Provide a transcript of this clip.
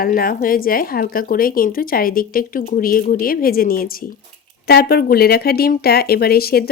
না হয়ে যায়, হালকা করে কিন্তু চারিদিকটা একটু ঘুরিয়ে ঘুরিয়ে ভেজে নিয়েছি। তারপর গুলে রাখা ডিমটা এবার এই সেদ্ধ।